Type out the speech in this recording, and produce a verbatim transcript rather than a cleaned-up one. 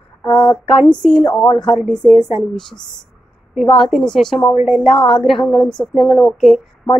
Conceal all her desires and wishes. വിവാഹത്തിന് ശേഷം അവളുടെ എല്ലാ ആഗ്രഹങ്ങളും സ്വപ്നങ്ങളും ഒക്കെ.